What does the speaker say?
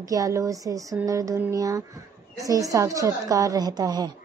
ग्यालो से सुंदर दुनिया से साक्षात्कार रहता है।